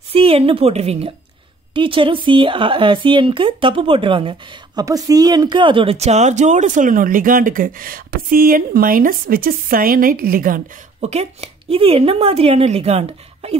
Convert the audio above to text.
சிஎன்னு போட்டுருவீங்க. டீச்சரும் சிஎன்க்கு தப்பு போட்டுருவாங்க. அப்போ சிஎன்க்கு அதோட சார்ஜோடு சொல்லணும் லிகாண்டுக்கு. அப்போ CN minus which cyanide ligand. Okay, இது என்ன மாதிரியான லிகாண்ட்?